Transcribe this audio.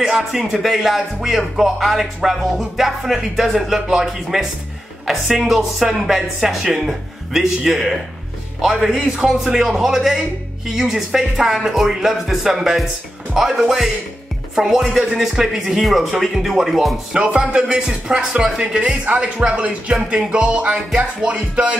Our team today, lads, we have got Alex Revell, who definitely doesn't look like he's missed a single sunbed session this year. Either he's constantly on holiday, he uses fake tan, or he loves the sunbeds. Either way, from what he does in this clip, he's a hero, so he can do what he wants. Northampton versus Preston, I think it is. Alex Revell is jumped in goal, and guess what he's done?